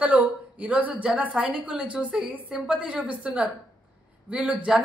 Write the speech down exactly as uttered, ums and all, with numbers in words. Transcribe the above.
ఈరోజు జన సైనికుల్ని చూసి సింపతి చూపిస్తున్నారు. వీళ్ళు జన.